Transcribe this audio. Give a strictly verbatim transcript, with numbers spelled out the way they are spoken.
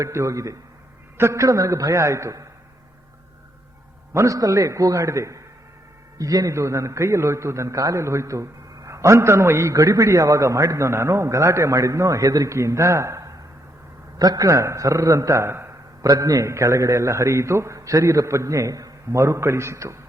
ಕಟ್ಟಿ ಹೋಗಿದೆ. ತಕ್ಷಣ ನನಗೆ ಭಯ ಆಯಿತು. ಮನಸ್ಸಿನಲ್ಲೇ ಕೂಗಾಡಿದೆ, ಇದೇನಿದು, ನನ್ನ ಕೈಯಲ್ಲಿ ಹೋಯ್ತು, ನನ್ನ ಕಾಲಲ್ಲಿ ಹೋಯ್ತು ಅಂತನ್ನುವ ಈ ಗಡಿಬಿಡಿ ಯಾವಾಗ ಮಾಡಿದ್ನೋ ನಾನು, ಗಲಾಟೆ ಮಾಡಿದ್ನೋ ಹೆದರಿಕೆಯಿಂದ, ತಕ್ಷಣ ಸರ್ರಂತ ಪ್ರಜ್ಞೆ ಕೆಳಗಡೆ ಎಲ್ಲ ಹರಿಯಿತು, ಶರೀರ ಪ್ರಜ್ಞೆ ಮರುಕಳಿಸಿತು.